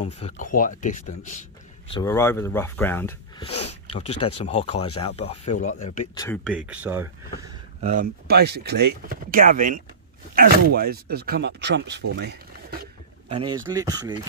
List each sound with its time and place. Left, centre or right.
0.0 s speech: left
2.0 s speech: centre
3.4 s speech: left
6.1 s speech: centre
7.8 s speech: right
12.2 s a sound: right
13.3 s speech: centre